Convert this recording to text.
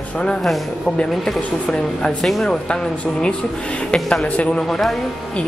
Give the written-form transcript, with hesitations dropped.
Personas, obviamente, que sufren Alzheimer o están en sus inicios, establecer unos horarios y